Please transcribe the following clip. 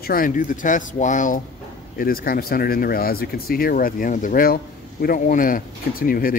Try and do the test while it is kind of centered in the rail. As you can see here, we're at the end of the rail. We don't want to continue hitting.